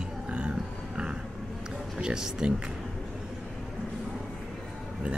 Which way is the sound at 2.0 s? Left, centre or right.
Centre.